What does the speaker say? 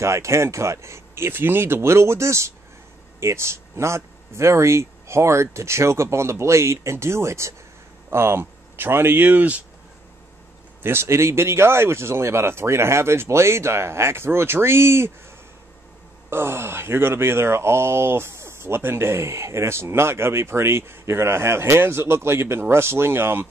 Guy can cut. If you need to whittle with this, it's not very hard to choke up on the blade and do it. Trying to use this itty bitty guy, which is only about a 3.5 inch blade, to hack through a tree, you're going to be there all flipping day, and it's not going to be pretty. You're going to have hands that look like you've been wrestling.